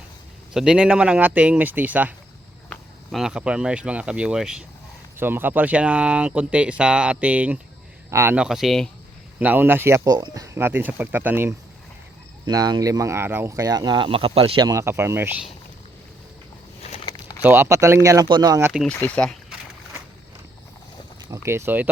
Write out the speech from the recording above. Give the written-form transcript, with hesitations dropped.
So din naman ang ating mestiza, mga ka-farmers, mga ka-viewers. So makapal siya ng konti sa ating ano kasi nauna siya po natin sa pagtatanim ng 5 araw. Kaya nga makapal siya, mga ka-farmers. So apat na linya lang po, no, ang ating mestiza. Okay, so ito.